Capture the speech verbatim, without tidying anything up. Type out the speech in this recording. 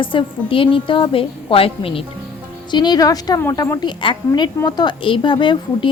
ফুটিয়ে নিতে হবে কয়েক মিনিট। চিনির রসটা মোটামুটি এক মিনিট মতো এইভাবে ফুটিয়ে।